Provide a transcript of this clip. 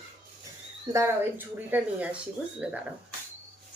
দাঁড়াও, এই ঝুড়িটা নিয়ে আসি, বুঝলে? দাঁড়াও।